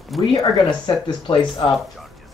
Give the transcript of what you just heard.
We are going to set this place up.